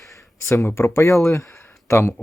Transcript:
Все ми пропаяли. Там.